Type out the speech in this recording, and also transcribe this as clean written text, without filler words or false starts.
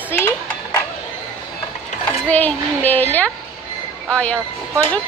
E vermelha. Olha, o conjunto.